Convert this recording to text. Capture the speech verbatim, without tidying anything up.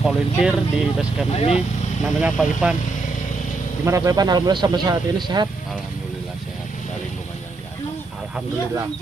Volunteer di base camp ini namanya Pak Ipan. Gimana, Pak Ipan? Alhamdulillah sampai saat ini sehat? Alhamdulillah sehat, ada lindungan yang di atas. Alhamdulillah.